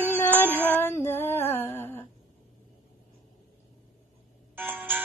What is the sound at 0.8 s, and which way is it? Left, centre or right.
Music, left.